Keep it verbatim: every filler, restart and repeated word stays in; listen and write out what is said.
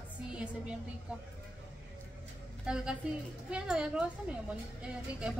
Sí, esa es bien rica. La que casi, bueno, de arroz también es bonita, es rica, es